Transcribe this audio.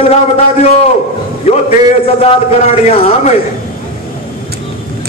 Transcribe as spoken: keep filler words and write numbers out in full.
बता दियो, यो देश आजाद करानिया हम।